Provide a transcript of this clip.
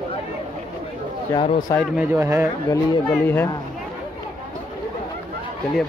चारों साइड में जो है गली गली है। चलिए।